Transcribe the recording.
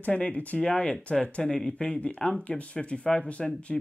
1080 Ti at 1080p, the AMP gives 55%